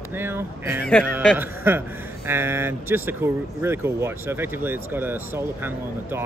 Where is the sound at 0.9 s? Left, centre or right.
Centre.